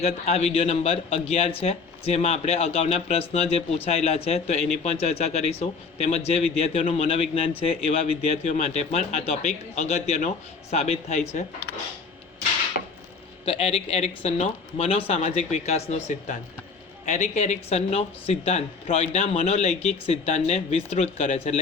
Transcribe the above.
આ video number 11 છે, જેમાં આપણે અગાઉના પ્રશ્ન જે પૂછાયેલા છે તો એની પણ ચર્ચા કરીશું. તેમજ જે વિદ્યાર્થીઓનું મનોવિજ્ઞાન છે એવા વિદ્યાર્થીઓ માટે પણ આ ટોપિક અગત્યનો સાબિત થાય છે. તો એરિક એરિક્સનનો મનોસામાજિક વિકાસનો સિદ્ધાંત. એરિક એરિક્સનનો સિદ્ધાંત ફ્રોઈડના મનોલૈંગિક સિદ્ધાંતને વિસ્તૃત કરે છે. એટલે